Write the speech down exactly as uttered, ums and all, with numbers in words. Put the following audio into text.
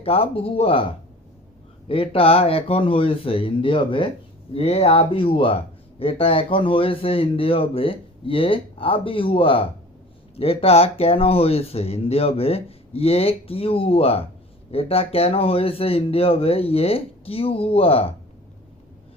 कब हुआ? এটা এখন হয়েছে, হিন্দি হবে ये अभी हुआ। এটা এখন হয়েছে, হিন্দি হবে ये अभी हुआ। এটা কেন হয়েছে, হিন্দি হবে ये क्यों हुआ। এটা কেন হয়েছে, হিন্দি হবে ये क्यों हुआ।